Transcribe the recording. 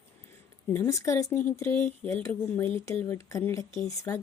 ನಮಸ್ಕಾರ ಸ್ನೇಹಿತರೆ, ಎಲ್ರಿಗೂ my little world ಕನ್ನಡಕ್ಕೆ ಸ್ವಾಗತ.